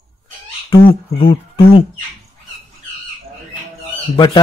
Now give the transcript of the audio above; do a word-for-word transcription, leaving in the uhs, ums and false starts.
To root two बटा।